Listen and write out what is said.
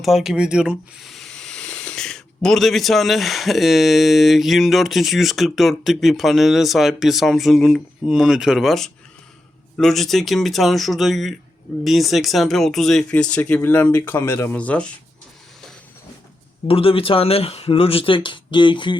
Takip ediyorum. Burada bir tane 24 inç 144'lük bir panele sahip bir Samsung'un monitörü var. Logitech'in bir tane şurada 1080p 30 FPS çekebilen bir kameramız var. Burada bir tane Logitech G2.